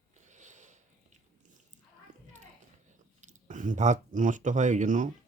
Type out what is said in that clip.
ভাত নষ্ট হয়, ওই জন্য।